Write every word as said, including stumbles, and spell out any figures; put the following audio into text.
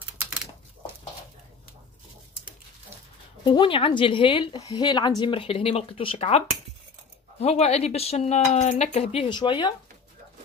وهوني عندي الهيل، هيل عندي مرحي لهني ما لقيتوش كعب، هو اللي باش نكه به شوية.